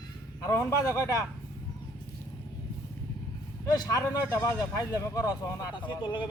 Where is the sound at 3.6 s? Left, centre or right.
Left.